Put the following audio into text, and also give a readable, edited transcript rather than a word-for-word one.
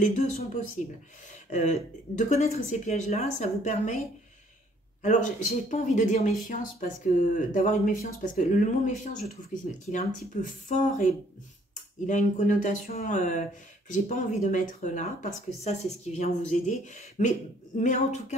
Les deux sont possibles. De connaître ces pièges-là, ça vous permet... Alors, j'ai pas envie de dire méfiance, parce que d'avoir une méfiance, parce que le mot méfiance, je trouve qu'il est un petit peu fort et il a une connotation que j'ai pas envie de mettre là, parce que ça, c'est ce qui vient vous aider. Mais en tout cas,